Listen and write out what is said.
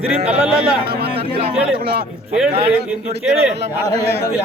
ಇದರಿಂದ ಅಲ್ಲಲ್ಲ, ಕೇಳಿ ಕೇಳ್ರಿ, ಇಲ್ಲಿ ಕೇಳಿ.